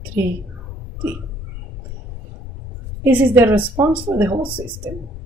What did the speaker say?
3D. This is the response for the whole system.